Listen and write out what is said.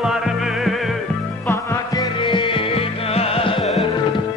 Bana geri ver.